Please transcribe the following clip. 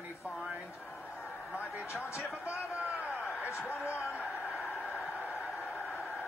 He find? Might be a chance here for Barber! It's 1-1.